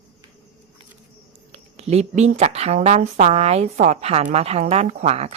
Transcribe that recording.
ริบบิ้นจากทางด้านซ้ายสอดผ่านมาทางด้านขวา